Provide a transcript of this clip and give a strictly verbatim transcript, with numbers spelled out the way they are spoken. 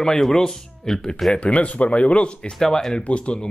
Mario Bros, el, el primer Super Mario Bros, estaba en el puesto número